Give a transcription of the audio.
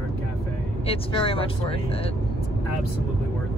Cafe. It's very much worth it. It's absolutely worth